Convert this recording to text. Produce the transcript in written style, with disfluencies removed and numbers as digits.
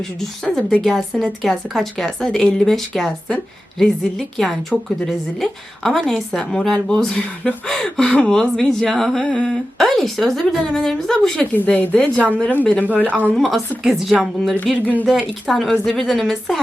Düşünsenize bir de gelse, net gelse, kaç gelse, hadi 55 gelsin. Rezillik yani, çok kötü rezillik. Ama neyse, moral bozmuyorum. Bozmayacağım. Öyle işte, Özdebir denemelerimiz de bu şekildeydi. Canlarım benim, böyle alnıma asıp gezeceğim bunları. Bir günde iki tane Özdebir denemesi.